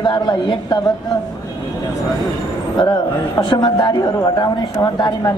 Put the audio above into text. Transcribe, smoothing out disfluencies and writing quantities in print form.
परिवारलाई एकताबद्ध र असमझदारीहरू हटाउने, समझदारीमा।